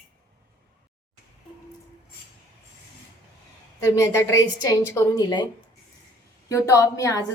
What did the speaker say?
तर मी आता dress change करून दिलाय. ह्यो टॉप मी आज.